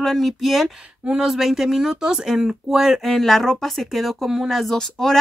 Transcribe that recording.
En mi piel unos 20 minutos, en la ropa se quedó como unas 2 horas.